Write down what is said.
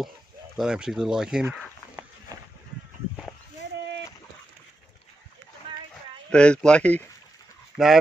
They don't particularly like him. There's Blackie. No,